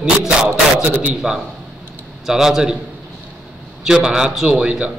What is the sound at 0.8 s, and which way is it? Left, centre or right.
Speech, right.